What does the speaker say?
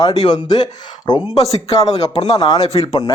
வந்து ரொம்ப சிக்கானதுக்கு அப்புறம் தான் நானே ஃபீல் பண்ணேன்.